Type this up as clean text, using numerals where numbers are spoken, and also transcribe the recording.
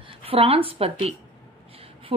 France பற்றி.